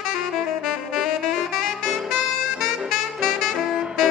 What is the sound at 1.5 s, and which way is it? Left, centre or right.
Saxophone, centre.